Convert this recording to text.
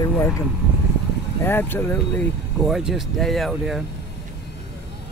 Working. Absolutely gorgeous day out here.